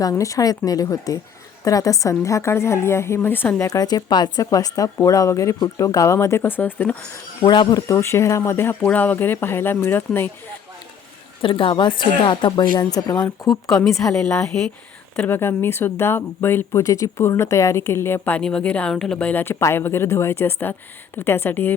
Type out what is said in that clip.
गांगणे शाळेत नेले होते. तर आता संध्याकाळ झाली आहे, म्हणजे संध्याकाळचे 5 वाजता पोळा वगैरे फुटतो. गावामध्ये कसं असते ना, पोळा भरतो. शहरामध्ये हा पोळा वगैरे पाहायला मिळत नाही. तर गावातसुद्धा आता बैलांचं प्रमाण खूप कमी झालेलं आहे. तर बघा, मी सुद्धा बैलपूजेची पूर्ण तयारी केली आहे. पाणी वगैरे आणून ठेवलं, बैलाचे पाय वगैरे धुवायचे असतात, तर त्यासाठी.